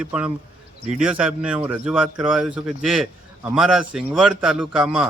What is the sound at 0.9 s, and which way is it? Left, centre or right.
A man's voice, centre.